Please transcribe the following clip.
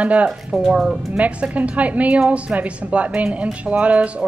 Up for Mexican type meals, maybe some black bean enchiladas or